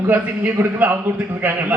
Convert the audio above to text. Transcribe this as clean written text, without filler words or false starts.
காசு நீங்க கொடுக்கல, அவங்க கொடுத்துட்டு இருக்காங்க.